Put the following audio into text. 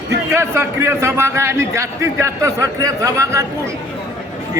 तितका सक्रिय सहभाग आहे आणि जास्तीत जास्त सक्रिय सहभागातून.